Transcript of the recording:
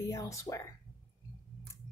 Elsewhere.